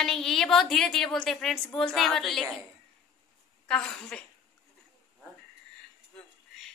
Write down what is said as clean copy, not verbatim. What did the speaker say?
नहीं, ये बहुत धीरे धीरे बोलते हैं फ्रेंड्स, बोलते हैं लेकिन कहाँ पे? हाँ?